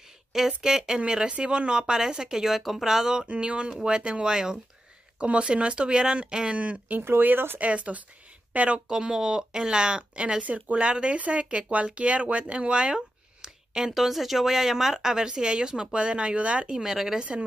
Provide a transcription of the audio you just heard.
Es que en mi recibo no aparece que yo he comprado ni un Wet n Wild, como si no estuvieran incluidos estos. Pero como en el circular dice que cualquier Wet n Wild, entonces yo voy a llamar a ver si ellos me pueden ayudar y me regresen.